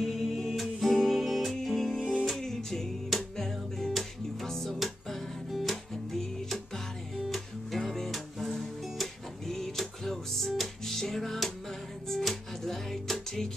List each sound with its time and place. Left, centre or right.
0.0 s music: centre
2.0 s music: centre
2.2 s music: centre